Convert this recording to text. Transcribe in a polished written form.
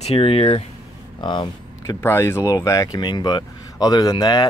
Interior, could probably use a little vacuuming, but other than that,